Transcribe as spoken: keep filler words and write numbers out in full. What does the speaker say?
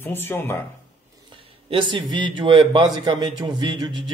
Funcionar. Esse vídeo é basicamente um vídeo de